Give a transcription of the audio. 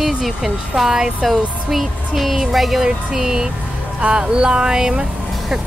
You can try, so sweet tea, regular tea, lime,